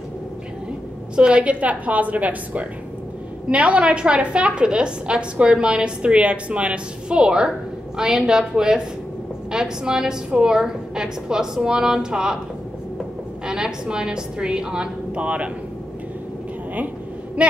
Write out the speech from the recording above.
Okay, so that I get that positive x squared. Now when I try to factor this, x squared minus 3x minus 4, I end up with x minus 4, x plus 1 on top, and x minus 3 on bottom. Okay.